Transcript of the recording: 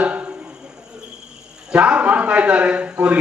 ಯಾರು ಮಾಡ್ತಾ ಇದ್ದಾರೆ ಅವರಿಗೆ.